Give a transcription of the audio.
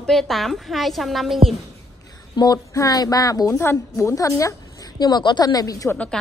P8 250.000. 1 2 3 4 thân, 4 thân nhá. Nhưng mà có thân này bị chuột nó cắn.